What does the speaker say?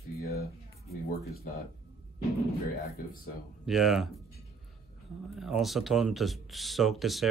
The work is not very active, so. Yeah. I also told him to soak this